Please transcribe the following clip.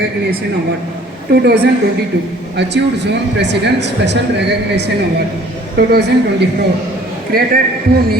Recognition Award 2022. Achieved Zone President Special Recognition Award 2024. Created two new